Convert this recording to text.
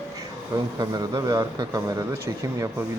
Ön kamerada ve arka kamerada çekim yapabilir.